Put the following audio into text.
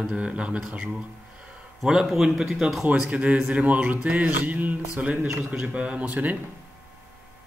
De la remettre à jour. Voilà pour une petite intro. Est-ce qu'il y a des éléments à rajouter? Gilles, Solène, des choses que j'ai pas mentionnées?